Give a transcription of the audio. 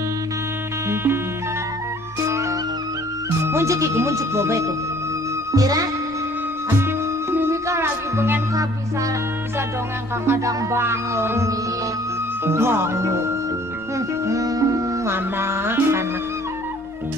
Muncuk iku, muncuk boba iku. Tira? Mimi kan lagi pengen kah bisa dongeng Kang Kadang bangun, Mi. Bangun. Anak, anak.